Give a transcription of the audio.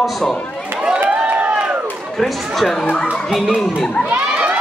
Oso. Christian Ginihin.